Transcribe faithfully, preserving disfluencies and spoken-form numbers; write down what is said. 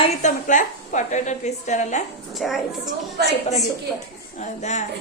ಆಗಿತ್ತ ಮಕ್ಕಳ potato twister ಎಲ್ಲ? ಸೂಪರ್ ಆಗಿತ್ತು. ಹೌದಾ?